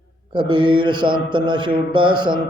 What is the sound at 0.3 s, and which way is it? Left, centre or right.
Mantra, centre.